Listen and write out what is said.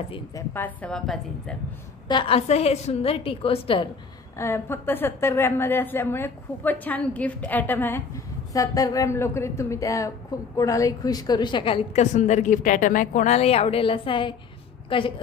Inch आहे, 5-5.25 inch. तर असं हे सुंदर टी कोस्टर फक्त 70 ग्रॅममध्ये असल्यामुळे खूपच छान गिफ्ट आयटम आहे. 70 ग्रॅम लोकरीत तुम्ही त्या खूप कोणालाही खुश करू शकाल, इतकं सुंदर गिफ्ट आयटम आहे, कोणालाही आवडेल असं आहे.